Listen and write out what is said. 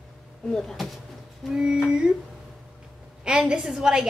From the pen. And this is what I get.